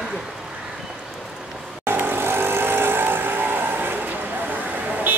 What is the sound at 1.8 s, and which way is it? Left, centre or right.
Vehicle, right.